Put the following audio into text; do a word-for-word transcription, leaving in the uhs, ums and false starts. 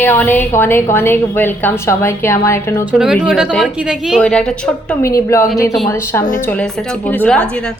অনেক অনেক অনেক welcome সবাইকে আমার একটা নতুন ভিডিওতে। কি দেখি? তো এটা একটা ছোট্ট মিনি ব্লগ নিয়ে তোমাদের সামনে চলে এসেছি বন্ধুরা।